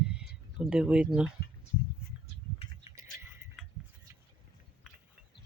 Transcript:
Буде видно.